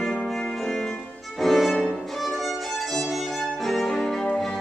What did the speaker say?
(no speech)